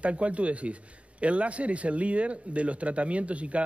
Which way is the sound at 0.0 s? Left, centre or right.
Right.